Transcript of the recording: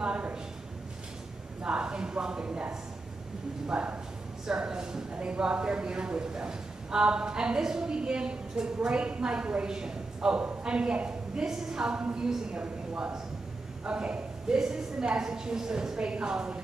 Moderation, not in drunkenness, but certainly, and they brought their beer with them. And this will begin the Great Migration. Oh, and again, this is how confusing everything was. Okay, this is the Massachusetts Bay Colony.